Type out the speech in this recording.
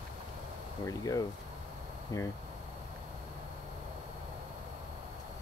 Where'd he go? Here.